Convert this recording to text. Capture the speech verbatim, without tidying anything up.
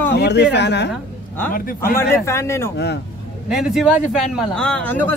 Amardeep ఫ్యానా? Amardeep fan నేను. నేను Shivaji fan మళ్ళా. అందుకోసం.